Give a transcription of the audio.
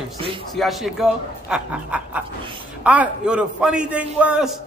See how shit go? Yo, the funny thing was,